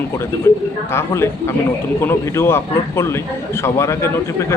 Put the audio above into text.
করে দেবেন। তাহলে আমি নতুন কোনো ভিডিও আপলোড করলেই সবার আগে নোটিফিকেশান।